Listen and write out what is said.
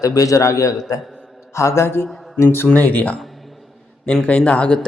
ಬೇಜಾರಾಗೇ ಆಗುತ್ತೆ. ಹಾಗಾಗಿ ನೀನು ಸುಮ್ಮನೆ ಇದೀಯಾ, ನಿನ್ನ ಕೈಯಿಂದ ಆಗುತ್ತೆ.